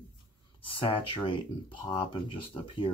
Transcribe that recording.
saturate and pop and just appear.